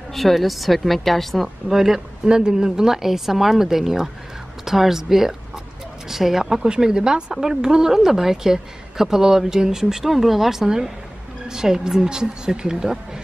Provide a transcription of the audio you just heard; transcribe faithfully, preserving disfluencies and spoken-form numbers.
Şöyle sökmek gerçekten böyle, ne denir buna, A S M R mı deniyor? Bu tarz bir şey yapmak hoşuma gidiyor. Ben böyle buraların da belki kapalı olabileceğini düşünmüştüm ama buralar sanırım şey bizim için söküldü.